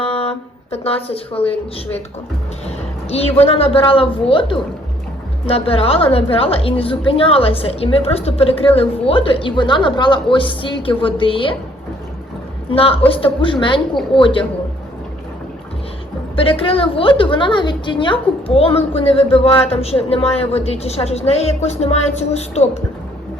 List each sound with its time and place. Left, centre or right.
0.0 s a sound: left
0.7 s a woman's voice: left
12.7 s a woman's voice: left
16.3 s a woman's voice: left